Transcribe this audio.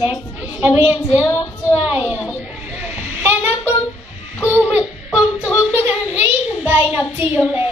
Zegt, het begint heel hard te waaien. En dan komt er ook nog een regen bij natuurlijk.